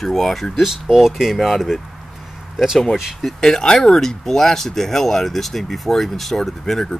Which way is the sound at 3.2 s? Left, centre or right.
Centre.